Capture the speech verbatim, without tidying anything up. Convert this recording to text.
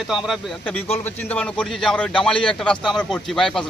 তো আমরা একটা বিকল্প চিন্তা ভাবনা করছি যে আমরা ওই ডামালি একটা রাস্তা আমরা করছি বাইপাস।